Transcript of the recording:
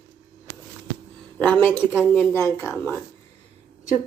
Rahmetlik annemden kalma. Çok.